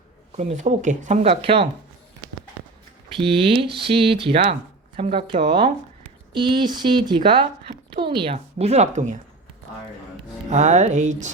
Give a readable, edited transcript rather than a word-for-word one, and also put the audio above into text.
그러면 써볼게. 삼각형 BCD랑 삼각형 ECD가 합동이야. 무슨 합동이야? R. RH.